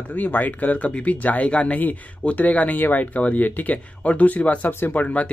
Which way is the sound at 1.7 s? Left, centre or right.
Left.